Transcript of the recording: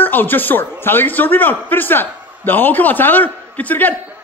Oh, just short. Tyler gets short rebound. Finish that. No, come on, Tyler. Gets it again.